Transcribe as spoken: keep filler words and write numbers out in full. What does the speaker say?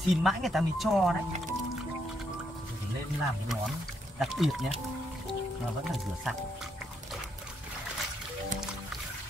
Xin mãi người ta mới cho đấy. Lên làm cái món đặc biệt nhé, mà vẫn phải rửa sạch.